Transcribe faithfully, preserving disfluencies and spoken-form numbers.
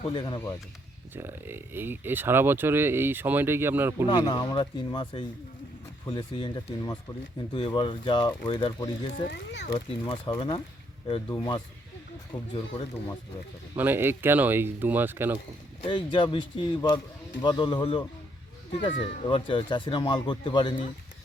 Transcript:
ফুল এখানে পাওয়া যায়। আচ্ছা, এ- এই এই সারা বছরে এই সময়টাই কি আপনার ফুল বিক্রি না না, আমরা তিন মাস এই ফুলের সিজনটা তিন মাস করি, কিন্তু এবার যা ওয়েদার পড়ে গিয়েছে এবার তিন মাস হবে না, এবার দু মাস, খুব জোর করে দু মাস ব্যবসা করি। মানে এই কেন এই দু মাস কেন? এই যা বৃষ্টি বাদ- বাদল হলো, ঠিক আছে, এবার চা- চাষিরা মাল করতে পারেনি।